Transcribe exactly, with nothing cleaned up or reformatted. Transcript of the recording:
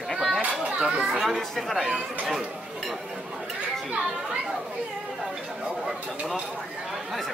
ね、これね。ちゃんと素揚げしてからやるんですよね。この何でした。